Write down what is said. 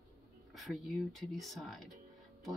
For you to decide.